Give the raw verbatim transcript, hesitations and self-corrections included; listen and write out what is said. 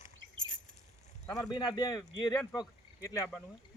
તમારે બેના બે બે રહ્યા ને પગ એટલે આવવાનું હે.